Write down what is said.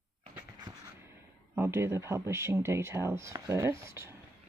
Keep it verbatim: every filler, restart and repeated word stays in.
I'll do the publishing details first.